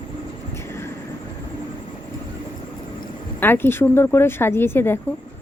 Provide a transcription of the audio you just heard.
আর কি সুন্দর করে সাজিয়েছে দেখো।